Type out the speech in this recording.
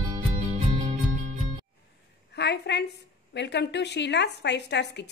Hi friends, welcome to Sheela's 5 Stars Kitchen.